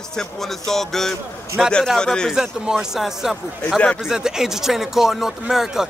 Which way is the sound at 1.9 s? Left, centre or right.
Centre.